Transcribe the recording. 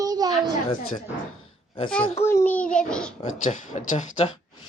আচ্ছা আচ্ছা। আচ্ছা আচ্ছা আচ্ছা আচ্ছা।